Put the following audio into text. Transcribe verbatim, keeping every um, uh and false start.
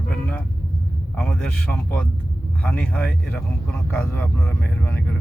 না। আমাদের সম্পদ হানি হয় এরকম কোনো কাজও আপনারা মেহরবানি করে।